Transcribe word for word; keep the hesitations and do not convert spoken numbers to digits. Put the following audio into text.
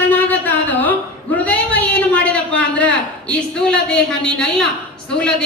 ಶರಣಾಗತ ಅದು ಗುರುದೇವ ಏನು ಮಾಡಿದಪ್ಪ ಅಂದ್ರ, ಈ ಸ್ಥೂಲ ದೇಹ ನೀನಲ್ಲ, ಸ್ಥೂಲ.